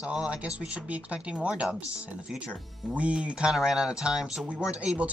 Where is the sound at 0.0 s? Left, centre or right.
Right.